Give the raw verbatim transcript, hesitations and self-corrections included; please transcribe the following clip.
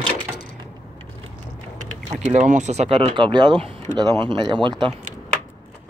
Aquí le vamos a sacar el cableado, le damos media vuelta.